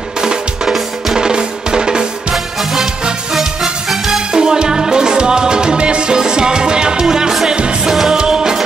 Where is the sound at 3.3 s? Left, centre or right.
Centre.